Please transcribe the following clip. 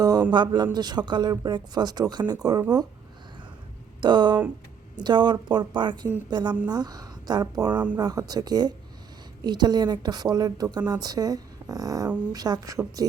তো ভাবলাম যে সকালের ব্রেকফাস্ট ওখানে করব। তো যাওয়ার পর পার্কিং পেলাম না। তারপর আমরা হচ্ছে গিয়ে ইটালিয়ান একটা ফলের দোকান আছে, শাকসবজি।